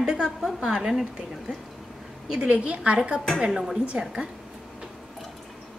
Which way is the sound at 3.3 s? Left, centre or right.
Centre.